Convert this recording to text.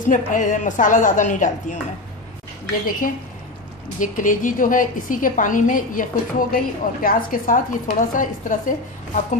इसमें मसाला ज़्यादा नहीं डालती हूँ मैं। ये देखें, ये कलेजी जो है इसी के पानी में ये खुश्क हो गई और प्याज के साथ ये थोड़ा सा इस तरह से आपको।